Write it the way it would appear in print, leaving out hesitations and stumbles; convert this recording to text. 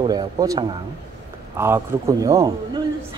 그래갖고 장항. 아, 그렇군요.